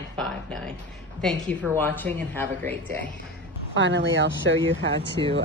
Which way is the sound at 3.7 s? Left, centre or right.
Right.